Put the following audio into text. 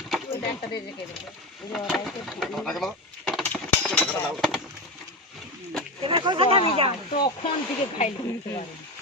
তখন থেকে ফাইল করতে পারে।